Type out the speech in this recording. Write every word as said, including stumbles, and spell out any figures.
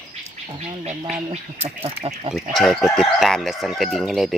อาหารบ้าน กดแชร์กดติดตามและสั่นกระดิ่งให้เลยเด้อ.